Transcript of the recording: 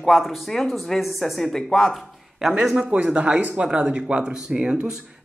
400 vezes 64 é a mesma coisa da raiz quadrada de 400.